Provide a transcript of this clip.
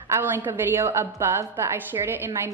I will link a video above, but I shared it in my